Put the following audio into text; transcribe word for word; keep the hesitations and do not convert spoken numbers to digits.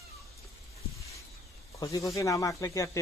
খসি খসি না মাখলে কি আর।